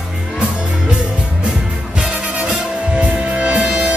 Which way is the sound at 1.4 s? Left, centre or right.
Right.